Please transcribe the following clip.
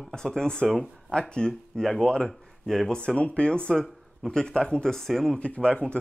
A sua atenção aqui e agora. E aí você não pensa no que está acontecendo, no que vai acontecer.